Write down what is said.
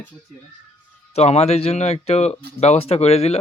তো আমাদের জন্য একটু ব্যবস্থা করে দিল।